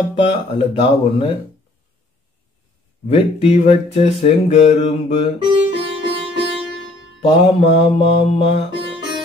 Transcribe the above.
பா, அதில் தா ஒன்று. வெட்டி வச்ச செங்கரும்பு பா மா மாமா.